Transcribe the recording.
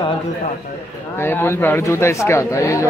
ये फुल हर जूता इसके आता है ये जो।